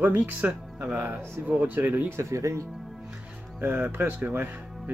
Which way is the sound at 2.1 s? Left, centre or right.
Right.